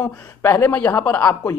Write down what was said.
पहले मैं यहाँ पर आपको